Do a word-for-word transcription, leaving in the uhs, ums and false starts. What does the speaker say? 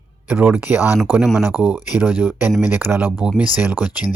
రోడ్కి ఆనుకొని మనకు ఈరోజు ఎనిమిది ఎకరాల భూమి సేల్కి వచ్చింది.